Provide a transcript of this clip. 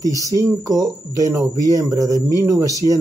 25 de noviembre de 1900.